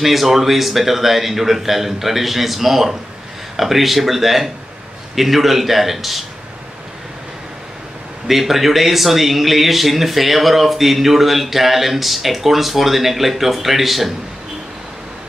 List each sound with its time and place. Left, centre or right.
0.0 s speech: centre
8.3 s speech: centre